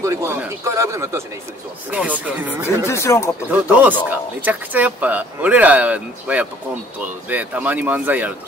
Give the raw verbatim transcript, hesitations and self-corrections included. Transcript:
一回ライブでもやったしね、一緒にそう。全然知らんかった。どどうすか。めちゃくちゃやっぱ俺らはやっぱコントでたまに漫才やると。